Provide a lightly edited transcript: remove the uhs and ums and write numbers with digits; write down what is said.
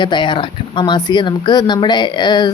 തയ്യാറാക്കണം. ആ മാസിക നമുക്ക് നമ്മുടെ